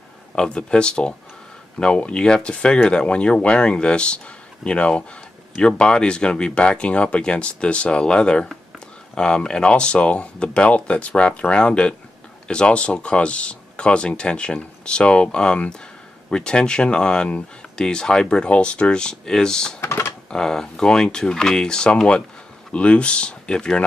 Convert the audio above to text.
of the pistol. Now you have to figure that when you're wearing this, you know, your body's going to be backing up against this leather, and also the belt that's wrapped around it is also causing tension. So retention on these hybrid holsters is going to be somewhat loose if you're not.